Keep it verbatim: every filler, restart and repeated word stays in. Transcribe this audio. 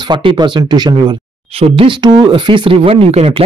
forty percent tuition waiver. So these two fees refund you can utilize.